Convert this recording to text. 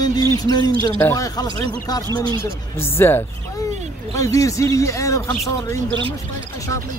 دايرين 80 درهم، هو غيخلص عليهم في الكار 80 درهم. بزاف. وغيفيرسي لي أنا ب 45 درهم، واش غيشاط لي؟